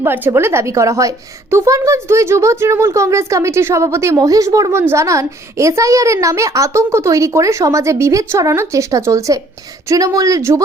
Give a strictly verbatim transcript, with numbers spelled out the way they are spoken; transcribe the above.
বাড়ছে বলে দাবি করা হয়। তুফানগঞ্জ দুই যুব তৃণমূল কংগ্রেস কমিটির সভাপতি মহেশ বর্মন জানান, এসআইআর এর নামে আতঙ্ক তৈরি করে সমাজে বিভেদ ছড়ানোর চেষ্টা চলছে। তৃণমূল যুব।